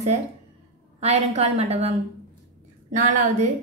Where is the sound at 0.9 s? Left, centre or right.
Right.